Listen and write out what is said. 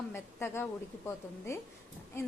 మెత్తగా ఉడికిపోతుంది.